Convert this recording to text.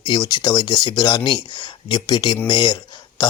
ఈ ఉచిత వైద్య శిబిరాన్ని డిప్యూటీ మేయర్.